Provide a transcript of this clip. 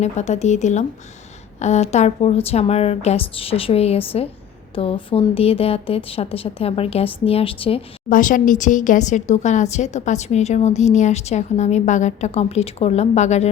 পাতা দিয়ে দিলাম। তারপর হচ্ছে আমার গ্যাস শেষ হয়ে গেছে, তো ফোন দিয়ে দেওয়াতে সাথে সাথে আবার গ্যাস নিয়ে আসছে। বাসার নিচেই গ্যাসের দোকান আছে, তো 5 মিনিটের মধ্যেই নিয়ে আসছে। এখন আমি বাগারটা কমপ্লিট করলাম। বাগারের।